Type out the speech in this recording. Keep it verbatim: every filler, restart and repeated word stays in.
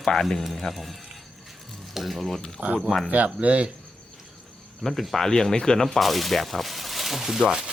ปลาหนึ่งนี่ครับผม เบิ่งเอารสโคตรมัน แซ่บเลย มันเป็นปลาเลี้ยงในเขื่อนน้ำเปล่าอีกแบบครับสุดยอด